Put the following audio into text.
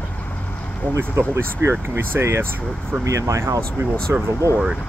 Only through the Holy Spirit can we say, as for me and my house, we will serve the Lord.